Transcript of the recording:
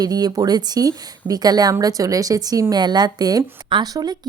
বেরিয়ে পড়েছি। বিকালে আমরা চলে এসেছি মেলাতে। আসলে।